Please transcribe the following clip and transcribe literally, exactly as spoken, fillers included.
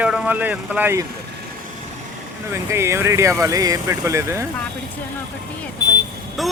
అవ్వడం వల్ల ఎంతలా అయ్యింది. నువ్వు ఇంకా ఏం రెడీ అవ్వాలి? ఏం పెట్టుకోలేదు? పాపిడి చేను ఒకటి.